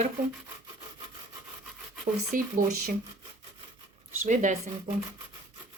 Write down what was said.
По всій площі. Швидесенько.